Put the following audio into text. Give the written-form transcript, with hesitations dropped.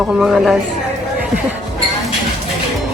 Ako, mga lods.